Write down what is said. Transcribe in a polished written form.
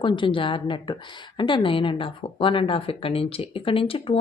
కొంచెం జారినట్టు, అంటే 9.5, 1.5 ఇక్కడ నుంచి 2.